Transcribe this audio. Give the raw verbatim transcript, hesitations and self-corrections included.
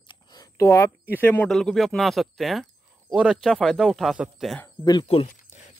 तो आप इसे मॉडल को भी अपना सकते हैं और अच्छा फ़ायदा उठा सकते हैं। बिल्कुल।